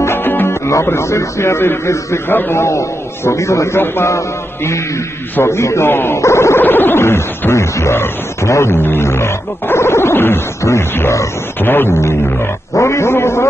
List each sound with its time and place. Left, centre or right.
0.0 s music: left
0.5 s music: left
0.8 s a man's voice: left
3.8 s a man's voice: left
5.4 s a man's voice: left
6.6 s a sound: left
7.0 s a man's voice: left
11.0 s a man's voice: left
11.6 s a man's voice: left
12.7 s a man's voice: left